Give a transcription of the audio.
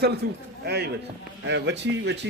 سو۔ ایہہ ہی وچھی، ایہہ وچھی وچھی۔